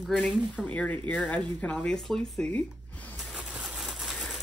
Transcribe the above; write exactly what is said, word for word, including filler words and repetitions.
Grinning from ear to ear, as you can obviously see.